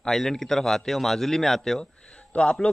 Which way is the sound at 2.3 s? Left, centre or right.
Centre.